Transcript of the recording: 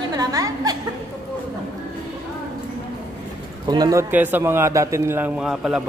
Malaman? Kung nanood kayo sa mga dati nilang mga palabas,